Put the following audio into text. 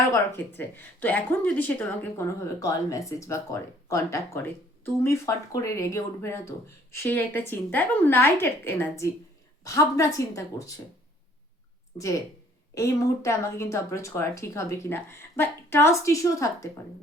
কারো কারো ক্ষেত্রে। তো এখন যদি সে তোমাকে কোনোভাবে কল, মেসেজ বা করে, কন্ট্যাক্ট করে, তুমি ফট করে রেগে উঠবে না তো, সেই একটা চিন্তা এবং নাইটের এনার্জি, ভাবনা চিন্তা করছে যে এই মুহূর্তে আমাকে কিন্তু অ্যাপ্রোচ করা ঠিক হবে কিনা, বা ট্রাস্ট ইস্যুও থাকতে পারে।